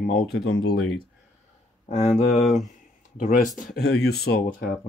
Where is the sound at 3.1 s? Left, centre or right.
Left.